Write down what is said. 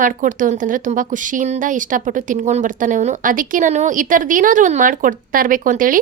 ಮಾಡಿಕೊಡ್ತು ಅಂತಂದರೆ ತುಂಬ ಖುಷಿಯಿಂದ ಇಷ್ಟಪಟ್ಟು ತಿನ್ಕೊಂಡು ಬರ್ತಾನೆ ಅವನು. ಅದಕ್ಕೆ ನಾನು ಈ ಥರದ್ದು ಏನಾದರೂ ಒಂದು ಮಾಡಿಕೊಡ್ತಾ ಇರಬೇಕು ಅಂತೇಳಿ.